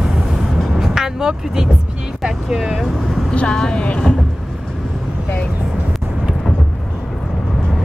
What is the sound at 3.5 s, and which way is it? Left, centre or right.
Speech, centre.